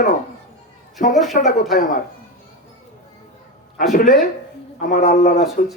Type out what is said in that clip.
সমস্যাটা কোথায় আমার? আসলে আমার আল্লাহ রাসূল।